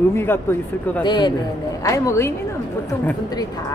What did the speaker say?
의미가 또 있을 것 같은데. 네네네. 아니 뭐 의미는 보통 분들이 다.